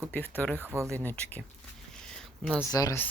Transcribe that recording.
1,5 хвилиночки. У нас зараз.